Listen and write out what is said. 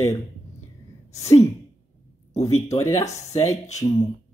Sim, o Vitória era sétimo.